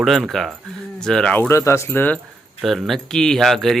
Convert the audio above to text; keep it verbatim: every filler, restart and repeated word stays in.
आवडन का? जर आवडत असलं तर नक्की ह्या गरीब.